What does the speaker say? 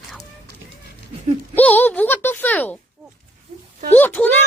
오, 뭐가 떴어요? 오, 돈에.